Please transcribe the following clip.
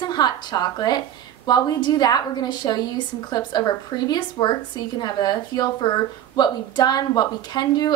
Some hot chocolate. While we do that, we're going to show you some clips of our previous work so you can have a feel for what we've done, what we can do,